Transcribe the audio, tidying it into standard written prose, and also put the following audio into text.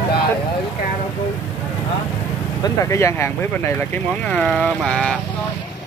Tính ra cái gian hàng phía bên này là cái món mà.